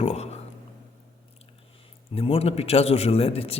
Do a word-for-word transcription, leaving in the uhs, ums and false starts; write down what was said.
Дорогах. Не можна під час ожеледиці.